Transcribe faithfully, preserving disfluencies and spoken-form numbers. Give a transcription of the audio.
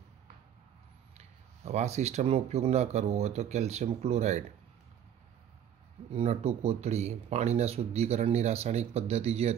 હવે આ સિસ્ટમનો ઉપયોગ ના કરવો હોય તો કેલ્શિયમ ક્લોરાઇડ, નટુ કોથળી, પાણીના શુદ્ધિકરણની રાસાયણિક પદ્ધતિ જે.